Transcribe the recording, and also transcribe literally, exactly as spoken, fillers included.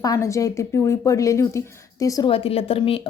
पानं जी आहे ती पिवळी पडलेली होती, ती सुरुवातीला तर मी.